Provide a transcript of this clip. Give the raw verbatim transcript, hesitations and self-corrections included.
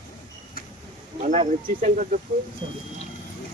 మొన్న అక్కడ ఇచ్చేసాం కదా డప్పు.